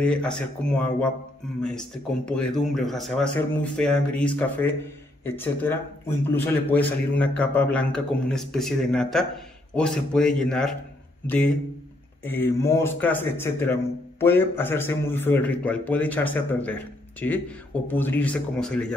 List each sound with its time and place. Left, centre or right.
0.0 s a man's voice: centre